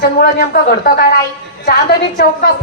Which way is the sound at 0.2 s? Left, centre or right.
Left.